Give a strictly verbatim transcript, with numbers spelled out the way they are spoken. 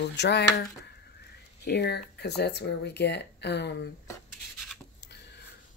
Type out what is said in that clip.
Dryer here, 'cause that's where we get um,